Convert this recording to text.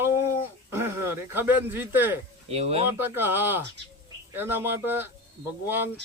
હું રેખાબેન જીતે. એવું એમ? 100%, હા. એના માટે ભગવાન.